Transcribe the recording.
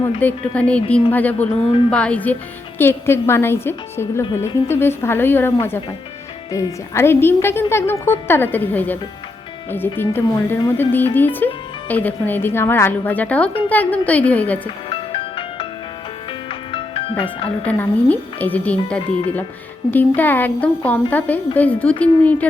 মধ্যে একটুখানি এই ডিম ভাজা বলুন বা এই যে কেক টেক বানাই যে, সেগুলো হলে কিন্তু বেশ ভালোই ওরা মজা পায়। তো এই যে, আর এই ডিমটা কিন্তু একদম খুব তাড়াতাড়ি হয়ে যাবে। এই যে তিনটে মোল্ডের মধ্যে দিয়ে দিয়েছি। এই দেখুন, এইদিকে আমার আলু ভাজাটাও কিন্তু একদম তৈরি হয়ে গেছে। ব্যাস, আলুটা নামিয়ে নিই। এই যে ডিমটা দিয়ে দিলাম। ডিমটা একদম কম তাপে বেশ 2-3 মিনিটের।